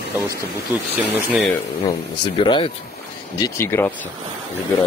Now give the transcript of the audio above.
Потому что бутылки всем нужны, ну, забирают, дети играться забирают.